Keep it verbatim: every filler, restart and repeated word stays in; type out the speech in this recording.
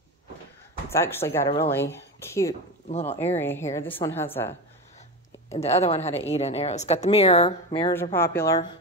It's actually got a really cute little area here. This one has a, the other one had an eat-in area. It's got the mirror. Mirrors are popular.